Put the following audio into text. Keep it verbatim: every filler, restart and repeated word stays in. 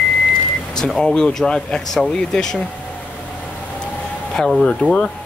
It's an all-wheel drive X L E edition. Power rear door.